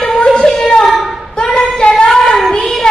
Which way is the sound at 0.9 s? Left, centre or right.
Centre.